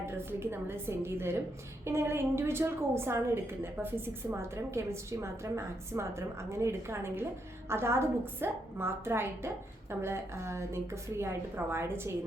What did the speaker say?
അഡ്രസ്സിലേക്ക് നമ്മൾ സെൻഡ് ചെയ്ത് തരും. ഇനി നിങ്ങൾ ഇൻഡിവിജ്വൽ കോഴ്സാണ് എടുക്കുന്നത്, ഇപ്പോൾ ഫിസിക്സ് മാത്രം, കെമിസ്ട്രി മാത്രം, മാത്സ് മാത്രം അങ്ങനെ എടുക്കുകയാണെങ്കിൽ അതാത് ബുക്സ് മാത്രമായിട്ട് നമ്മൾ നിങ്ങൾക്ക് ഫ്രീ ആയിട്ട് പ്രൊവൈഡ് ചെയ്യുന്നുണ്ട്.